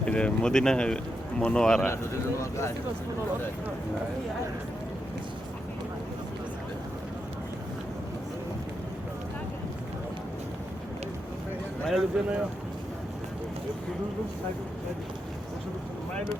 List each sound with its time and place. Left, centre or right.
0.0 s speech: centre
11.9 s speech: centre